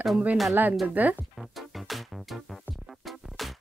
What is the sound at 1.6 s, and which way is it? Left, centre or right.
Music, centre.